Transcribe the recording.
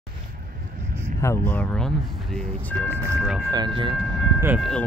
Hello everyone, this is the ATSF Railfan here. We have